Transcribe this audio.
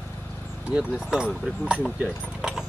Нет, не ставим, прикручуємо тять.